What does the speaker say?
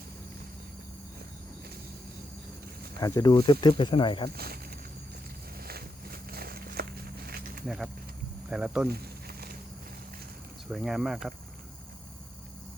อาจจะดูทึบๆไปสักหน่อยครับ เนี่ยครับ แต่ละต้น สวยงามมากครับ